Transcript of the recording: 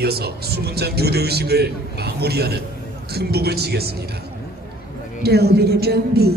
이어서 수문장 교대의식을 마무리하는 큰 북을 치겠습니다. There will be the drum beat.